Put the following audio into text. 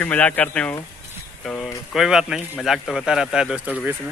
मजाक करते हो तो कोई बात नहीं, मजाक तो होता रहता है दोस्तों के बीच में।